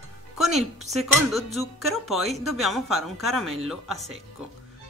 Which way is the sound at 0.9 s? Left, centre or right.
Centre.